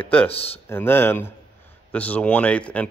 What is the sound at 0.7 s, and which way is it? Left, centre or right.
Speech, centre.